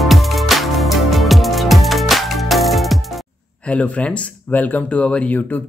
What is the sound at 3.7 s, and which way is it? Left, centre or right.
Speech, left.